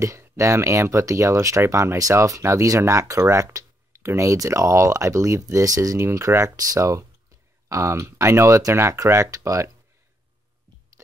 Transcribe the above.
Them and put the yellow stripe on myself. Now these are not correct grenades at all. I believe this isn't even correct, so I know that they're not correct, but